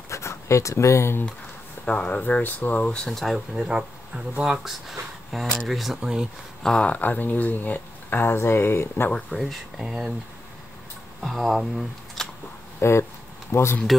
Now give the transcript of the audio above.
It's been very slow since I opened it up out of the box, and recently I've been using it as a network bridge, and it wasn't doing.